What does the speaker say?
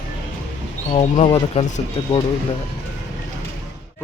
ಹುಮ್ನಾಬಾದ್ ಕಾಣಿಸುತ್ತೆ ಬೋರ್ಡು ಇಲ್ಲ.